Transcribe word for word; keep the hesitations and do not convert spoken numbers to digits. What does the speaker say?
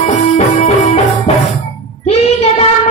ठीक है।